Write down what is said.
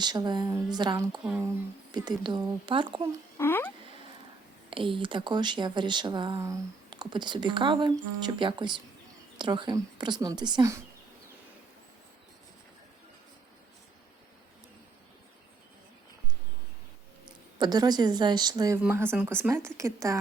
Вирішили зранку піти до парку. І також я вирішила купити собі кави, щоб якось трохи проснутися. По дорозі зайшли в магазин косметики та